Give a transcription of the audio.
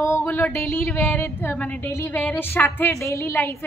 ওগুলো ডেলি ওয়্যারের, মানে ডেলি ওয়্যারের সাথে ডেলি লাইফে।